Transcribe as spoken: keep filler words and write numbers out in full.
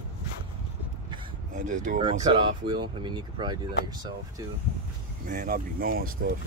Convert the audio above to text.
I just do it Or a myself. Cutoff wheel. I mean, you could probably do that yourself too. Man, I be knowing stuff.